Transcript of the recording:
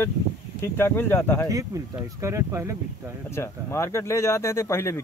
ठीक ठाक मिल जाता है? ठीक मिलता है, इसका रेट पहले बिकता है। अच्छा, मार्केट ले जाते हैं तो पहले।